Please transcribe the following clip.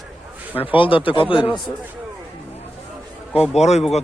মানে ফল ধরতে কতদিন? বড় হইব কত?